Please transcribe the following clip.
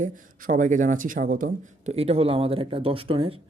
সবাইকে জানাচ্ছি স্বাগতম। তো এটা হলো আমাদের একটা 10 টনের।